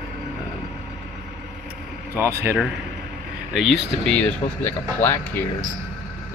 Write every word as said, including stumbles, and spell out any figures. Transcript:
Um, exhaust header. There used to be, there's supposed to be like a plaque here.